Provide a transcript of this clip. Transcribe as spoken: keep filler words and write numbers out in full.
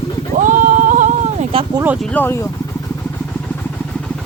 Ô, này cá cú lò chỉ lo đi rồi.